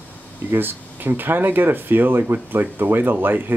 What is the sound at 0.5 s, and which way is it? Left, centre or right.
Speech, right.